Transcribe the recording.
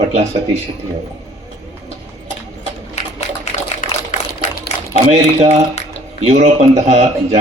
ಪಟ್ಲ ಸತೀಶ್ ಶೆಟ್ಟಿಯವರು. America, Europe ಅಂತಹ.